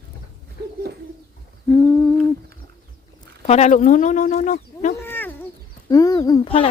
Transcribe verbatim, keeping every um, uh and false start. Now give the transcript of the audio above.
อืม พอแล้วลูกโน่โน่โน่โน่โน่โน่ อืมอืมพอแล้ว.